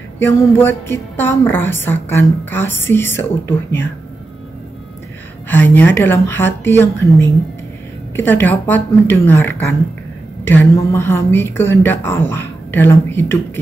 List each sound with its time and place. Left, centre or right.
0.2 s a woman's voice: centre
5.5 s a woman's voice: centre